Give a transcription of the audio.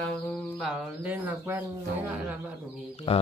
Bảo lên là quen với lại là bạn của Nghỉ thì.